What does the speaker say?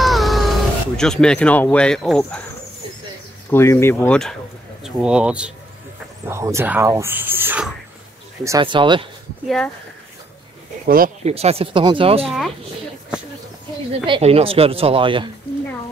We're just making our way up Gloomy Wood towards the haunted house. Excited, Ollie? Yeah. Willow, you excited for the haunted house? Yeah. Are you not scared at all, are you? No.